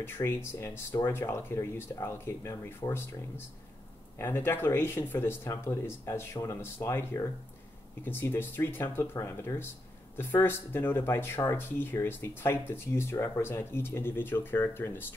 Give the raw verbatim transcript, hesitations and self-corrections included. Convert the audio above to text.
Traits and storage allocator used to allocate memory for strings. And the declaration for this template is as shown on the slide here. You can see there's three template parameters. The first, denoted by char t here, is the type that's used to represent each individual character in the string.